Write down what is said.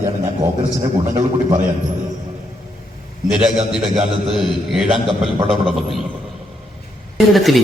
ഞാൻ കോൺഗ്രസിന്റെ ഗുണങ്ങൾ കൂടി പറയാത്തത്. ഇന്ദിരാഗാന്ധിയുടെ കാലത്ത് ഏഴാം കപ്പൽ പട ഇവിടെ വന്നില്ല. കേരളത്തിലെ.